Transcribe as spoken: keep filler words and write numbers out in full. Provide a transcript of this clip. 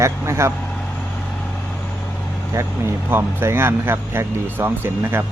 ท็กนะครับ แท็กนี่พร้อมใช้งานนะครับ แท็กดีสองเซนนะครับ